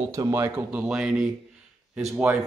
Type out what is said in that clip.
To Michael Delaney, his wife.